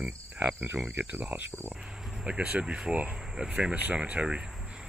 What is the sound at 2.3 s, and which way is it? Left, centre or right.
Speech, centre.